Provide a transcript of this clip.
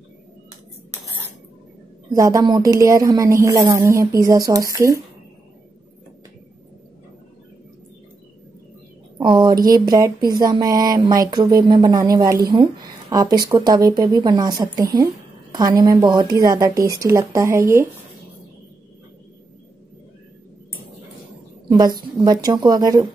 ज़्यादा मोटी लेयर हमें नहीं लगानी है पिज़्ज़ा सॉस की। और ये ब्रेड पिज़्ज़ा मैं माइक्रोवेव में बनाने वाली हूँ। आप इसको तवे पे भी बना सकते हैं, खाने में बहुत ही ज़्यादा टेस्टी लगता है ये। बस बच्चों को अगर